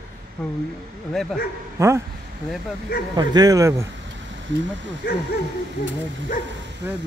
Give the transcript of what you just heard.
Pa leba. A? Leba bi Pa gde je leba? Ima tu sve. Lebi.